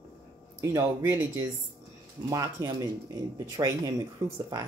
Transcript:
You know, really just mock him and betray him and crucify.